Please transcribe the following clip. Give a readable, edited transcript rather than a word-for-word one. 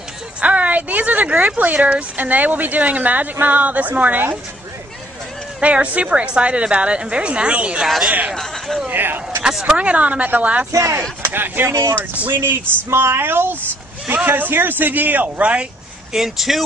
All right, these are the group leaders, and they will be doing a magic mile this morning. They are super excited about it and very mad at me about it. Yeah. I sprung it on them at the last minute. We need smiles, because here's the deal, right? In 2